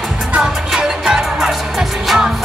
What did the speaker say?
ต้องมันเกี่ยวกับการรักฉันไม่ใช่